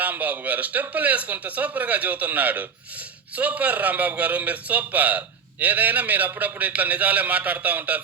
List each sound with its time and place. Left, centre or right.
0.0 s a man's voice: right